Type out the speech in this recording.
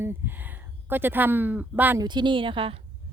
ก็จะทำบ้านอยู่ที่นี่นะคะ